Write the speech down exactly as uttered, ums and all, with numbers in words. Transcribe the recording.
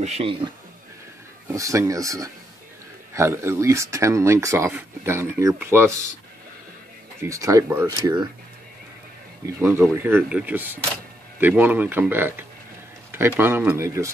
Machine. This thing has had at least ten links off down here, plus these type bars here. These ones over here, they're just, they won't even come back. Type on them and they just